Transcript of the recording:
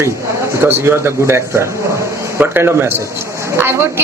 Because you are the good actor. What kind of message? I would.